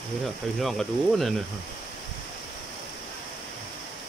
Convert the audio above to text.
นี่ครับพี่น้องก็ดูนั่นนะ